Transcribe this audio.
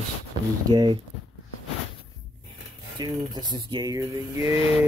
He's gay. Dude, this is gayer than gay.